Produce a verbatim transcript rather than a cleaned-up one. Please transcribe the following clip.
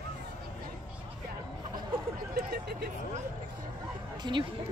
Can you hear?